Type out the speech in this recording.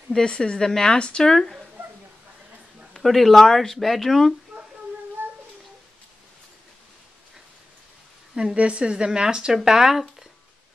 This is the master, pretty large bedroom. And this is the master bath.